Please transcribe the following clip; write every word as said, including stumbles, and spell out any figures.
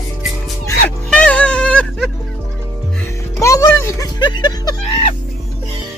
Mom, what did you get?